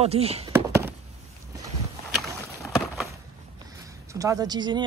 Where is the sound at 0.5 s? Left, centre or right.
Centre.